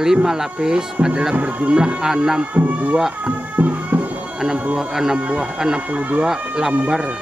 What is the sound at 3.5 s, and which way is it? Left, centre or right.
Music, right.